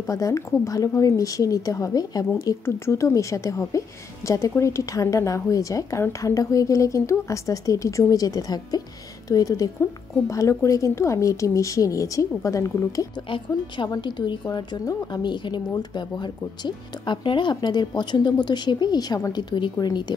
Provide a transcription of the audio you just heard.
উপাদান খুব ভালোভাবে মিশিয়ে নিতে হবে এবং একটু দ্রুত মেশাতে হবে যাতে করে এটি ঠান্ডা না হয়ে যায়, কারণ ঠান্ডা হয়ে গেলে কিন্তু আস্তে আস্তে এটি জমে যেতে থাকবে। তো এই তো দেখুন, খুব ভালো করে কিন্তু আমি এটি মিশিয়ে নিয়েছি উপাদানগুলোকে। তো এখন সাবানটি তৈরি করার জন্য আমি এখানে মোল্ড ব্যবহার করছি। তো আপনারা আপনাদের পছন্দ মতো শেপে এই সাবানটি তৈরি করে নিতে